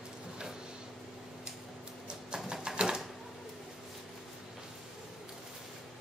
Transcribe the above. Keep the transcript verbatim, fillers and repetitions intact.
(no speech)